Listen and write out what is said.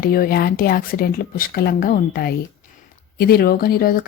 మరియు యాంటీ ఆక్సిడెంట్లు పుష్కలంగా ఉంటాయి. ఇది రోగనిరోధక.